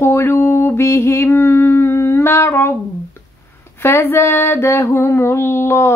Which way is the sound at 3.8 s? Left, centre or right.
Left.